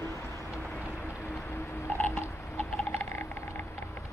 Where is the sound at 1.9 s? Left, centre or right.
Left.